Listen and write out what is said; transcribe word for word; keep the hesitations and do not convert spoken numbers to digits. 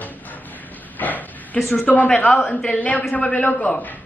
Qué susto me ha pegado entre el Leo que se vuelve loco.